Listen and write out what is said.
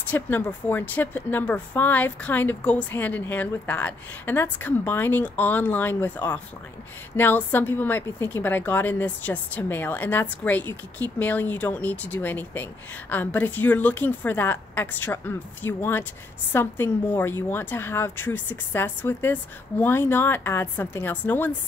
Tip number 4 and tip number 5 kind of goes hand in hand with that, and that's combining online with offline. Now, some people might be thinking, but I got in this just to mail, and that's great. You could keep mailing, you don't need to do anything. But if you're looking for that extra oomph, you want something more, you want to have true success with this, why not add something else? No one's